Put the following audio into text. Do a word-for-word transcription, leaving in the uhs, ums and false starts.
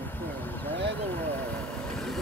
ಬೇಗ.